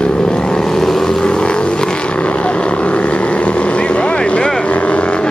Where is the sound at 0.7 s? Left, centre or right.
Centre.